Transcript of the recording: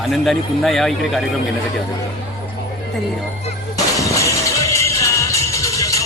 आनंदाने पुन्हा या इकडे कार्यक्रम घेण्यासाठी हजर झालो. धन्यवाद.